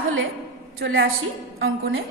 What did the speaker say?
তাহলে চলে আসি অঙ্কনে।